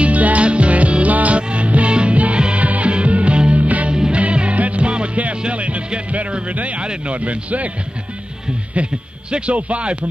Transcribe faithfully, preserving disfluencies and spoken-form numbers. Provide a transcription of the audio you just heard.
That when love. That's Mama Cass Elliot, and it's getting better every day. I didn't know I'd been sick. six oh five from.